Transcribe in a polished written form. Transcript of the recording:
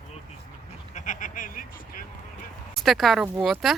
Ось така робота.